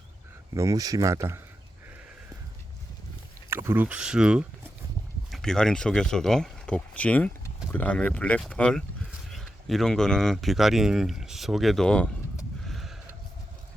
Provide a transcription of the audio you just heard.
너무 심하다. 브룩스 비가림 속에서도 복징, 그 다음에 블랙펄 이런 거는 비가림 속에도.